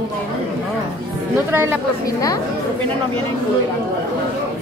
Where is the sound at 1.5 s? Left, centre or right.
Centre.